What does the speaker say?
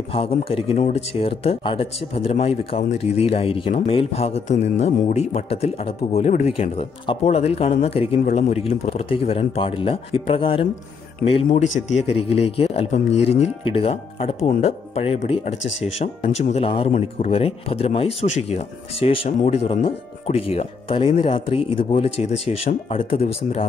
ഭാഗം കരിക്കിനോട് ചേർത്ത് അടച്ച് ഭദ്രമായി വെക്കാവുന്ന രീതിയിലായിരിക്കണം മേൽഭാഗത്ത് നിന്ന് മൂടി വട്ടത്തിൽ അടപ്പ് പോലെ വിടുവിക്കേണ്ടത്. അപ്പോൾ അതിൽ കാണുന്ന കരിക്കിൻ വെള്ളം ഒരിക്കലും പുറത്തേക്ക് വരാൻ പാടില്ല. ഇപ്രകാരം മേൽമൂടി ചെത്തിയ കരിക്കിലേക്ക് അല്പം ഞെരിഞ്ഞിൽ ഇടുക. അടപ്പുകൊണ്ട് പഴയപടി അടച്ച ശേഷം 5 മുതൽ 6 മണിക്കൂർ വരെ ഭദ്രമായി സൂക്ഷിക്കുക. ശേഷം മൂടി തുറന്ന് കുടിക്കുക. തലേന്ന് രാത്രി ഇതുപോലെ ചെയ്ത ശേഷം അടുത്ത ദിവസം